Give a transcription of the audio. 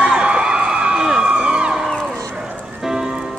Yeah, there you go.